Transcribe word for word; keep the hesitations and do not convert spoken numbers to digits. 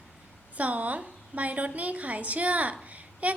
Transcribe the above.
สอง ใบลดหนี้ขายเชื่อ เรียก